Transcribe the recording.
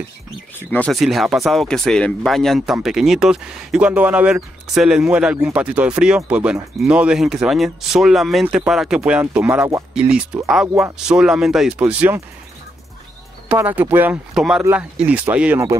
No sé si les ha pasado que se bañan tan pequeñitos y cuando van a ver se les muere algún patito de frío. Pues bueno, no dejen que se bañen, solamente para que puedan tomar agua y listo. Agua solamente a disposición para que puedan tomarla y listo. Ahí ellos no pueden.